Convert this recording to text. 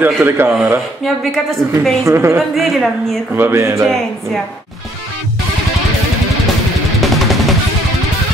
La telecamera. Mi ha beccato su Facebook, non dirglielo a Mirko. Va bene, licenzia.